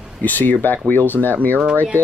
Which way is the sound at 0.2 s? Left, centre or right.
Left.